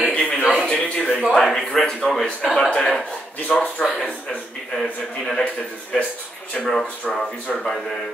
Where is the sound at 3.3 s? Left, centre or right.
Left.